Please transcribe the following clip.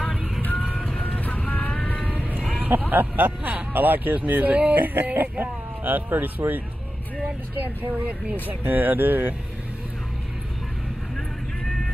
I like his music. See, there you go. That's pretty sweet. You understand period music. Yeah, I do.